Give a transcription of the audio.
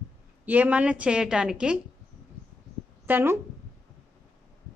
ఏమన్నా చేయటానికి తను.